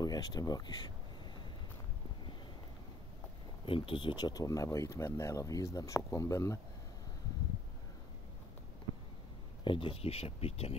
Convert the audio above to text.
Ebbe a kis öntöző csatornába itt menne el a víz, nem sok van benne. Egy-egy kisebb pittyenés.